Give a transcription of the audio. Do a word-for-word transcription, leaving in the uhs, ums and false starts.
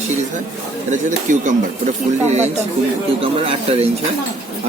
Series হয়। এটা হচ্ছে কিউকাম্বার, পুরো fully range cucumber, আটটা রেঞ্জ হয়।